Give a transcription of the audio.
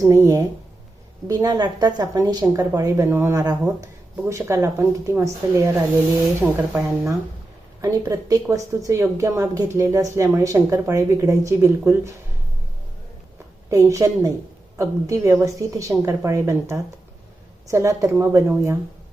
नाही आहे. बिना लाटताच आपण हे शंकरपाळे बनवणार आहोत. बघू शकाल आपण किती मस्त लेअर आलेली आहे शंकरपाळ्यांना आणि प्रत्येक वस्तूचं योग्य माप घेतलेलं असल्यामुळे शंकरपाळे बिघडायची बिलकुल टेन्शन नाही. अगदी व्यवस्थित हे शंकरपाळे बनतात. चला तर मग बनवूया.